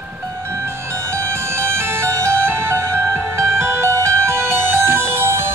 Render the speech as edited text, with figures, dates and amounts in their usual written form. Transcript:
(no speech)